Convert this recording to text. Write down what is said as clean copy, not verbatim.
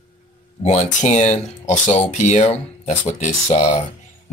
1:10 or so p.m. That's what this